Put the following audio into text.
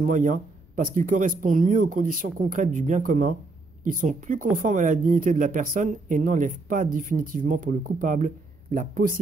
Moyens parce qu'ils correspondent mieux aux conditions concrètes du bien commun, ils sont plus conformes à la dignité de la personne et n'enlèvent pas définitivement pour le coupable la